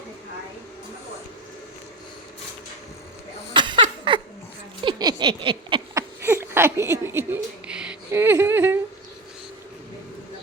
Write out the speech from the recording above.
ขายเอามาโหลด ไปเอามา